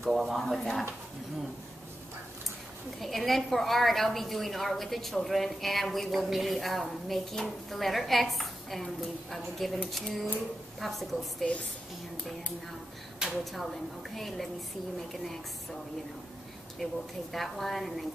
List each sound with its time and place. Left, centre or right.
0.1 s a woman's voice: centre
3.0 s a woman's voice: centre
13.4 s a woman's voice: centre
16.8 s a woman's voice: centre